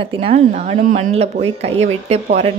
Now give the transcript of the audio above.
காரணத்தினால் நானும் மண்ணில் போய் கையை விட்டு.